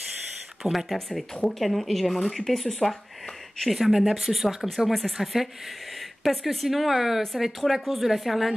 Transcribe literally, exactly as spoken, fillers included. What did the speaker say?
Pour ma table, ça va être trop canon et je vais m'en occuper ce soir. Je vais faire ma nappe ce soir, comme ça au moins ça sera fait. Parce que sinon, euh, ça va être trop la course de la faire lundi.